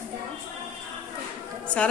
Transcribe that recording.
Sara.